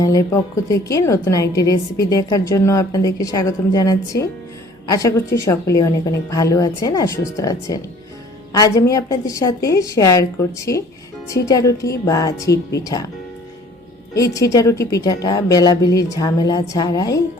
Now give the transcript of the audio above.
চ্যানেলের পক্ষ থেকে নতুন আরেকটি রেসিপি দেখার জন্য আপনাদেরকে স্বাগতম জানাচ্ছি। আশা করছি সকলে অনেক অনেক ভালো আছেন আর সুস্থ আছেন। আজ আমি আপনাদের সাথে শেয়ার করছি ছিটা রুটি বা ছিট পিঠা। এই ছিটা রুটি পিঠাটা বেলাবেলির ঝামেলা ছাড়াই